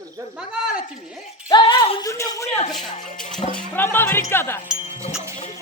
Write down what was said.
மகாலட்சுமி. ஏய், உன் துணியை மூடியா ரொம்ப வெறிக்காத.